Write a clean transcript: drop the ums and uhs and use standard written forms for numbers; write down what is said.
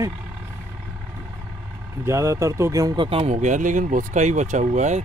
ज़्यादातर तो गेहूं का काम हो गया, लेकिन भुसका ही बचा हुआ है।